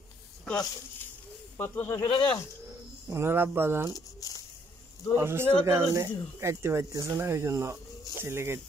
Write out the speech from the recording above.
মাত্র 600 টাকা। ওনার আব্বা যান অসুস্থর কারণে কাটতে পারতেছে না, ওই জন্য ছেলে কাটতে।